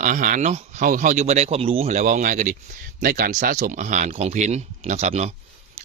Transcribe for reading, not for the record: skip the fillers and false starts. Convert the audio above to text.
อาหารเนาะ เฮาจะบ่ได้ความรู้หั้นแหละ เว้าง่ายก็ดี ในการสะสมอาหารของเพ้นนะครับเนาะ